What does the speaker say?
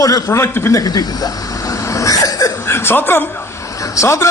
ഒരു പ്രൊഡക്റ്റ് പിന്നെ കിട്ടിയിട്ടില്ല. സ്വത്രം സ്വത്രം.